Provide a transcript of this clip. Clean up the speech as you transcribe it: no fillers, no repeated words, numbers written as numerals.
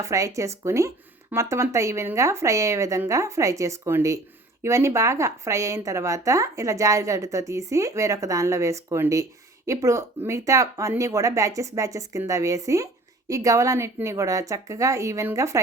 Fry చేసుకుని మొత్తం అంతా ఈవెన్గా ఫ్రై అయ్యే విధంగా ఫ్రై చేసుకోండి. ఇవన్నీ బాగా ఫ్రై అయిన తర్వాత ఇలా జాలిగడ్డతో తీసి వేరొక దానిలో వేసుకోండి. ఇప్పుడు మిగతా అన్నీ కూడా బ్యాచెస్ బ్యాచెస్ కింద వేసి ఈ గవలన్నింటినీ కూడా చక్కగా ఈవెన్గా ఫ్రై.